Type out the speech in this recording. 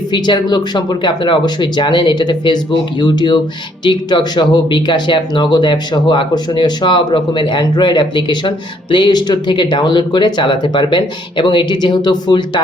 ফিচারগুলো সম্পর্কে আপনারা অবশ্যই জানেন। এটাতে ফেসবুক, ইউটিউব, টিকটক সহ বিকাশ অ্যাপ, নগদ অ্যাপ সহ আকর্ষণীয় সব রকমের Android application play store থেকে ডাউনলোড করে চালাতে পারবেন। এবং এটি যেহেতু ফুল